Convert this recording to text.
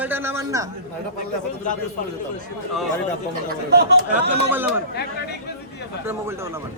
এটা নামান না। আপনার মোবাইল নামান, আপনার মোবাইলটাও নামান।